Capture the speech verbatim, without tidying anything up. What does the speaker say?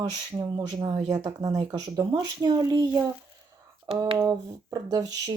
Можна, я так на неї кажу, домашня олія. Продавчиня.